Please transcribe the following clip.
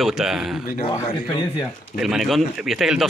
Gusta? Vino Experiencia. El malecón, y este es el 2.